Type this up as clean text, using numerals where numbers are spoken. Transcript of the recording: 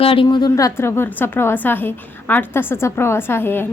गाडीमधून रात्रभरचा प्रवास आहे, 8 तासाचा प्रवास आहे.